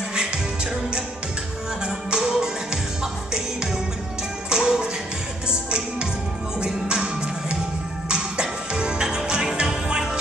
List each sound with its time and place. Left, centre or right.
0.1 s music: centre
4.5 s music: centre